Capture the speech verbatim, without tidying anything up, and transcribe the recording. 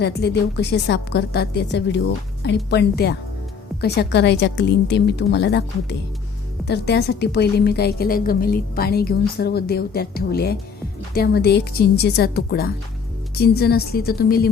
घरातले देव कसे साफ करतात याचा व्हिडिओ आणि पणत्या कशा करायच्या क्लीन ते मी तुम्हाला दाखवते. तर त्यासाठी पहिले मी काय केलं आहे, गमेलीत पाणी घेऊन सर्व देव त्यात ठेवले आहे. त्यामध्ये एक चिंचेचा तुकडा, चिंच नसली तर तुम्ही लिंबू.